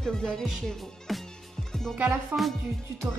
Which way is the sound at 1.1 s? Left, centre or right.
Centre.